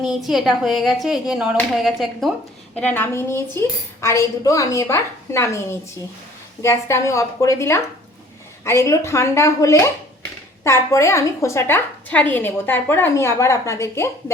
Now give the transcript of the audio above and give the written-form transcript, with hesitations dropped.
নিয়েছি, এটা হয়ে গেছে, এই যে নরম হয়ে গেছে একদম, এটা নামিয়ে নিয়েছি। আর এই দুটো আমি এবার নামিয়ে নিচ্ছি। গ্যাসটা আমি অফ করে দিলাম। আর এগুলো ঠান্ডা হলে তারপরে আমি খোসাটা ছাড়িয়ে নেব, তারপরে আমি আবার আপনাদেরকে।